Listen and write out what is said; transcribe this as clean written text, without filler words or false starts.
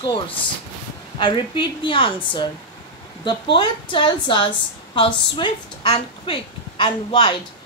Course. I repeat the answer. The poet tells us how swift and quick and wide